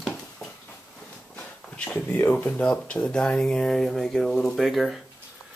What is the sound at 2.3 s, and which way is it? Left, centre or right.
Speech, centre.